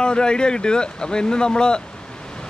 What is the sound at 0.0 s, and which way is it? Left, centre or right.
Speech, left.